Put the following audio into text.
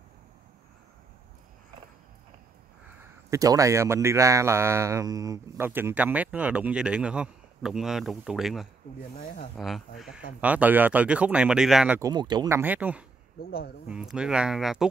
Cái chỗ này mình đi ra là đâu chừng 100 mét nữa là đụng dây điện rồi không? Đụng trụ điện rồi. Trụ điện này hả? À. Đó, từ cái khúc này mà đi ra là của một chủ 5 hecta đúng không? Đúng rồi, đúng rồi. Ừ, đi ra tuốt.